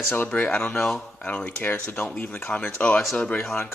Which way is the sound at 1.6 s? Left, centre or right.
Left.